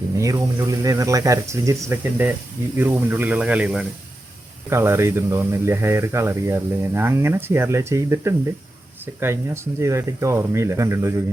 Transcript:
പിന്നെ ഈ റൂമിന്റെ ഉള്ളിൽ നിന്നുള്ള കരച്ചിലും ചിരിച്ചിലൊക്കെ എന്റെ ഈ റൂമിന്റെ ഉള്ളിലുള്ള കളികളാണ്. കളർ ചെയ്തിട്ടുണ്ടോന്നില്ല, ഹെയർ കളർ ചെയ്യാറില്ല ഞാൻ, അങ്ങനെ ചെയ്യാറില്ല, ചെയ്തിട്ടുണ്ട്. പക്ഷെ കഴിഞ്ഞ വർഷം ചെയ്തതായിട്ട് എനിക്ക് ഓർമ്മയില്ല. കണ്ടിട്ടുണ്ടോ ചോദിക്കും.